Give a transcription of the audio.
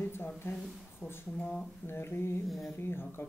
Արդեն խոսում է Նեռի հակա։